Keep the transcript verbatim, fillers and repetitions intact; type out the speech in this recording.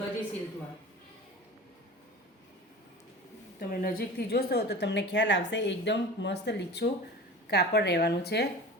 ગજી સિલ્કમાં તમે નજીકથી જોશો તો તમને ખ્યાલ આવશે, એકદમ મસ્ત લીચું કાપડ રહેવાનું છે.